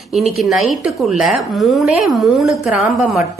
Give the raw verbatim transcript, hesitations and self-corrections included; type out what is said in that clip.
இன்னைக்கு நைட்டுக்குள்ள மூணே மூணு கிராம்பை மட்டும்.